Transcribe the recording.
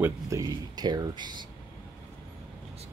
With the tears. Just